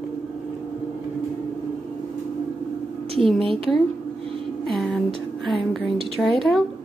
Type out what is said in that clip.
Tea maker, and I'm going to try it out.